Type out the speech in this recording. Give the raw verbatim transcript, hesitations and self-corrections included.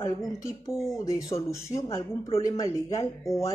Algún tipo de solución, algún problema legal o